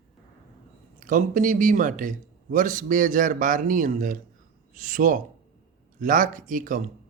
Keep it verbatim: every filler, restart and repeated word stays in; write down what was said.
Company બી માટે વર્ષ બે હજાર બારની અંદર સો લાખ એકમ.